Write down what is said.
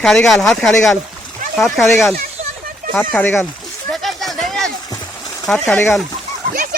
खाली घाल, हात खाली घाल, हात खाली घाल, हात खाली घाल, हात खाली घाल.